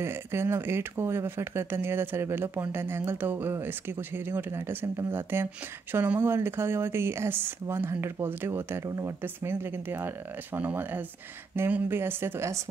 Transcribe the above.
Cranial nerve 8 को जब affect करता है near the cerebello pontine angle तो इसकी कुछ हियरिंग और टिनाइटस सिम्टम्स आते हैं। श्वानोमा के बारे में लिखा गया हुआ है कि ये S100 positive होता है। Don't know what this means, लेकिन they are schwannoma as name भी S है तो S।